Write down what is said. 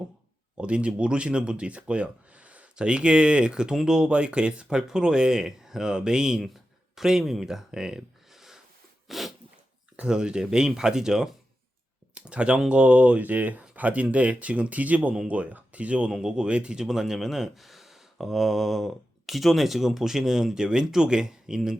어딘지 모르시는 분도 있을 거예요. 자, 이게 그 동도바이크 S8 프로의 메인 프레임입니다. 예. 그 이제 main body죠. 자전거 이제 body인데 지금 뒤집어 놓은 거예요. 뒤집어 놓은 거고, 왜 뒤집어 놨냐면은 기존에 지금 보시는 이제 왼쪽에 있는